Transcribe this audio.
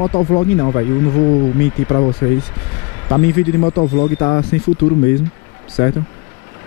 Motovlog não, velho. Eu não vou mentir pra vocês. Pra mim, vídeo de motovlog tá sem futuro mesmo, certo?